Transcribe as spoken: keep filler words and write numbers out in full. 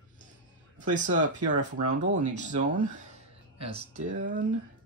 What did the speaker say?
Place a P R F roundel in each zone as done.